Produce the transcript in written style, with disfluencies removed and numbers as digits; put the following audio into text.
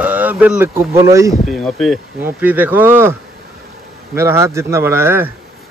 Bel kuboloi. Ngopi. Ngopi देखो, मेरा हाथ जितना बड़ा है।